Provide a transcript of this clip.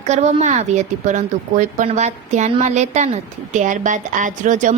કરવામાં આવી હતી, પરંતુ કોઈ પણ વાત ધ્યાનમાં લેતા નથી. ત્યારબાદ આજરોજ.